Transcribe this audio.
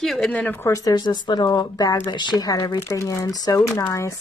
Cute. And then of course there's this little bag that she had everything in. So nice.